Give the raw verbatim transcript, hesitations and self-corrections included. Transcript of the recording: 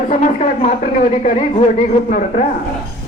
ಕೆಲಸ ಮಾಡಿಸ್ಕೊಳಕ್ ಮಾತ್ರ ನೀವು ಅಧಿಕಾರಿ ಡಿ ಗ್ರೂಪ್ನವ್ರ ಹತ್ರ.